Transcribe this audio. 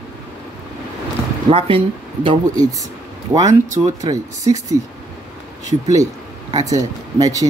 Lapping 88 1 2 3 60 should play at a machine.